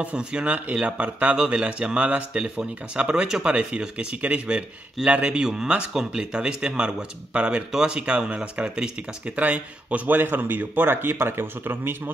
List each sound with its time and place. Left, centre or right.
0.0 s speech: centre; by 12.1 s right